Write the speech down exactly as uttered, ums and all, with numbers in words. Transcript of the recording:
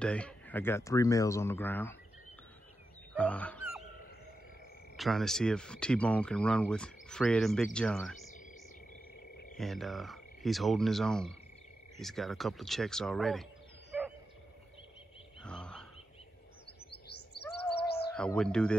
Day, I got three males on the ground. Uh, trying to see if T-Bone can run with Fred and Big John. And uh, he's holding his own. He's got a couple of checks already. Uh, I wouldn't do this.